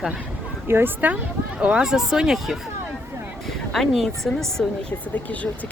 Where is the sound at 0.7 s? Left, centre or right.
Right.